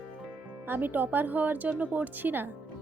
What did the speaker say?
আমি টপার হওয়ার জন্য পড়ছি না।